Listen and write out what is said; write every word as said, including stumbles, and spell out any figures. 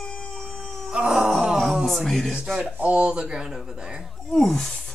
Oh, I almost made it. Destroyed all the ground over there. Oof.